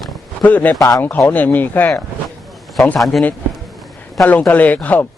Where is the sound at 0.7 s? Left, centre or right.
Left.